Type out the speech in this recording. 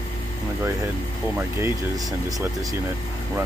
I'm gonna go ahead and pull my gauges and just let this unit run.